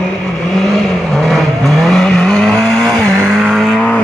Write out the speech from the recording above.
(no speech)